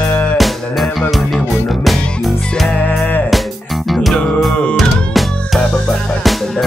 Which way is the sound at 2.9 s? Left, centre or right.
Left.